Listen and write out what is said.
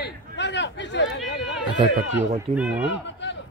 Acá el partido continúa.